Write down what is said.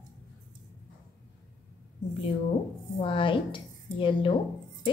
Blue, white, yellow,